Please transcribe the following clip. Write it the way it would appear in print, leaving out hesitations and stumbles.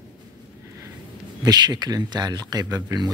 بالشكل نتاع القبب.